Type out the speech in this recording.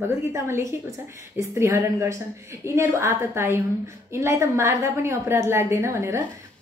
भगवद्गीतामा लेखिएको छ, स्त्री हरण गर्छन्, यिनीहरू आतताई हुन्, यिनलाई त मार्दा पनि अपराध लाग्दैन भनेर।